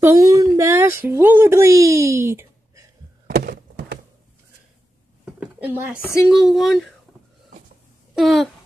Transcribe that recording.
Bone Bash Rollerblade. And last single one.